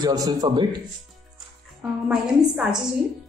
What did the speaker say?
Yourself a bit. My name is Prachi Jain.